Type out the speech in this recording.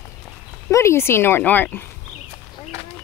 What do you see, Nort Nort?